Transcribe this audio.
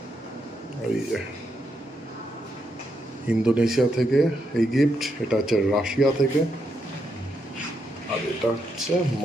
এই ইন্দোনেশিয়া থেকে এই গিফট, এটা হচ্ছে রাশিয়া থেকে, আর এটা হচ্ছে।